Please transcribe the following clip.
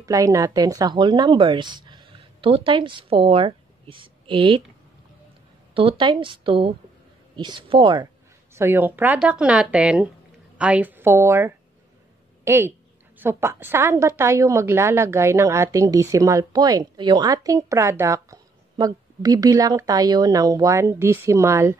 Multiply natin sa whole numbers. 2 times 4 is 8. 2 times 2 is 4. So, yung product natin ay 4, 8. So, saan ba tayo maglalagay ng ating decimal point? Yung ating product, magbibilang tayo ng 1 decimal.